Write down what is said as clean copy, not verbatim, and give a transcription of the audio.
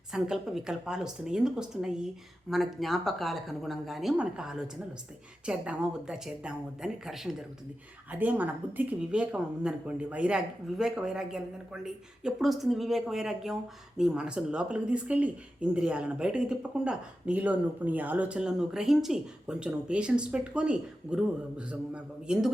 సంకల్ప వికల్పాలు వస్తున్నాయి. ఎందుకు వస్తున్నాయి? మన జ్ఞాపకాలకు అనుగుణంగానే మనకు ఆలోచనలు వస్తాయి. చేద్దామా వద్దా, చేద్దామా వద్దా అని ఘర్షణ జరుగుతుంది. అదే మన బుద్ధికి వివేకం ఉందనుకోండి, వివేక వైరాగ్యాలు ఉందనుకోండి, ఎప్పుడు వస్తుంది వివేక వైరాగ్యం? నీ మనసును లోపలికి తీసుకెళ్ళి ఇంద్రియాలను బయటకు తిప్పకుండా నీలో నువ్వు నీ ఆలోచనలను నువ్వు గ్రహించి కొంచెం నువ్వు పేషెన్స్ పెట్టుకొని గురువు ఎందుకు